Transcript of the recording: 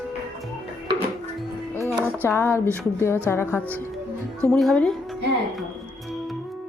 এই আমার চা আর বিস্কুট দিয়ে চারা খাচ্ছে। তুই মুড়ি খাবি নি? হ্যাঁ, খাবো।